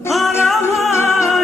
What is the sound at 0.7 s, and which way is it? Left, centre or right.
Music, centre.